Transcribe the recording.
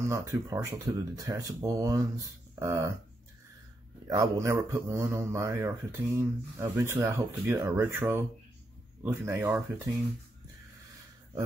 I'm not too partial to the detachable ones. I will never put one on my AR-15. Eventually, I hope to get a retro looking AR-15.